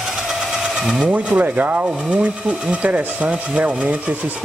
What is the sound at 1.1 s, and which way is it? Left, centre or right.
Speech, right.